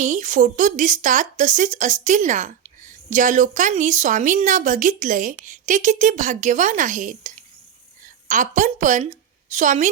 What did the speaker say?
फोटोत दिसतात तसेच असतील ना? ज्या लोकांनी स्वामींना बघितलंय ते किती भाग्यवान आहेत. आपण पण स्वामी.